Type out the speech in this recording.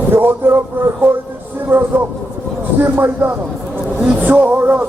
Його треба переходити всім разом, всім Майданом. І цього разу.